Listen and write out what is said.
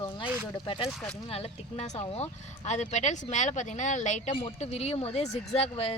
இதோட பெட்டல்ஸ் பார்த்தீங்கன்னா நல்லா திக்னஸ் ஆகும். அது பெட்டல்ஸ் மேலே பார்த்தீங்கன்னா லைட்டாக மொட்டு விரியும் போதே ஜிக்ஸாக்.